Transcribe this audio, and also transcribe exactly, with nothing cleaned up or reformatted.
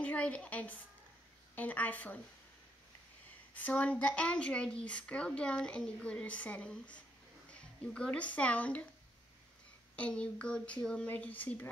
Android and, and iPhone. So on the Android, you scroll down and you go to settings. You go to sound and you go to emergency.